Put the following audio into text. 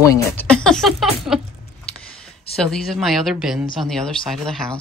Wing it. So these are my other bins on the other side of the house.